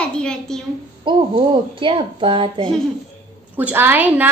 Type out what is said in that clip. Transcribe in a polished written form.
रहती हूँ। ओहो क्या बात है। कुछ आए ना।